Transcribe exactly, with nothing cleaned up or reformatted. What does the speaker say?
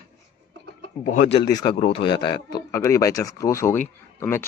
बहुत जल्दी इसका ग्रोथ हो जाता है। तो अगर ये by chance cross हो गई तो मैं।